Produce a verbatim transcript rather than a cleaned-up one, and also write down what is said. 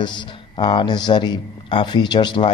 Uh, necessary uh, features like.